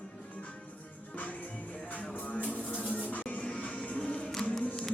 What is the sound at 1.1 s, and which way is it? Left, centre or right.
Music, left.